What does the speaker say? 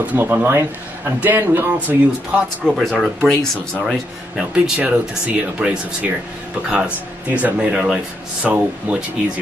Look them up online. And then we also use pot scrubbers or abrasives, alright? Now, big shout out to Siyea Abrasives here, because these have made our life so much easier.